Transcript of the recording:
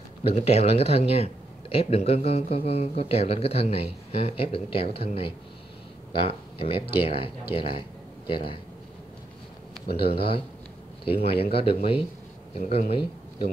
Đừng có trèo lên cái thân nha, ép đừng có trèo lên cái thân này ha, ép đừng có trèo cái thân này. Đó, em ép che lại, che lại, che lại. Bình thường thôi. Thì ngoài vẫn có đường mí, vẫn có đường mí. Đường.